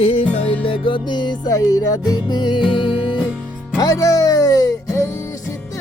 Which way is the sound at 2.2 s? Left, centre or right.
Left.